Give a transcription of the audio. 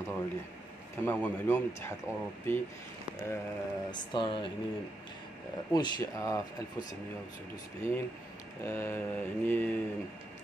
نهضروا عليه. كما هو معلوم، الاتحاد الأوروبي يعني أنشئ في 1979، يعني.